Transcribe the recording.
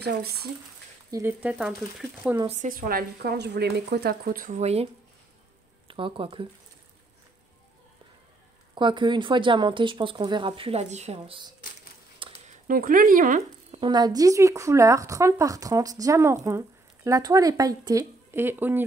Bien aussi, il est peut-être un peu plus prononcé sur la licorne. Je vous les mets côte à côte, vous voyez. Oh, quoique. Quoique, une fois diamanté, je pense qu'on verra plus la différence. Donc le lion, on a 18 couleurs, 30 par 30, diamant rond. La toile est pailletée et au niveau